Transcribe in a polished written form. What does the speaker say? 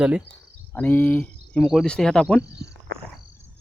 झाले आणि हे मोकळं दिसते. ह्यात आपण.